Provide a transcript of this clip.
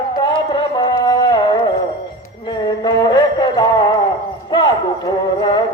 भ्रम मेनो एकदा साधू थोर.